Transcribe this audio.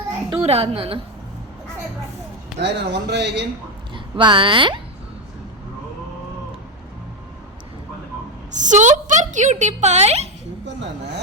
Two రాదు నాన్న. రాయి నాన్న, వన్ రాయి again. One. Super cutie pie. Super నాన్న.